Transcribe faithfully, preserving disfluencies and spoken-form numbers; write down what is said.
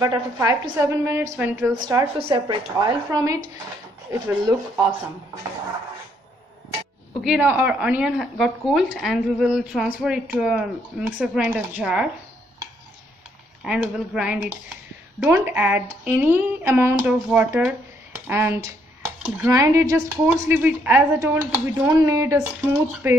But after five to seven minutes, when it will start to separate oil from it, it will look awesome. Okay, now our onion got cooled and we will transfer it to a mixer grinder jar and we will grind it. Don't add any amount of water and grind it just coarsely. We, as I told, we don't need a smooth paste.